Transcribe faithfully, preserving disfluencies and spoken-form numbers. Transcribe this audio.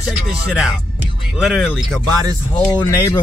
Check this shit out. Literally, could buy this whole neighborhood.